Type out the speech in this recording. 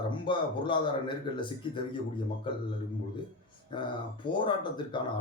ரொம்ப பொருளாதார நெருக்கடியில் சிக்கி தவிக்கக்கூடிய மக்கள் இருக்கும்பொழுது போராட்டத்திற்கான.